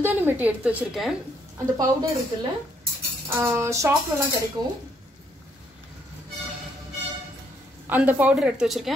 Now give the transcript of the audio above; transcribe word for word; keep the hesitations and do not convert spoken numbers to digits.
முல்தானி மிட்டி எடுத்து வச்சுருக்கேன். அந்த பவுடர் இருக்குல்ல, ஷாப்லலாம் கிடைக்கும், அந்த பவுடர் எடுத்து வச்சுருக்கேன்.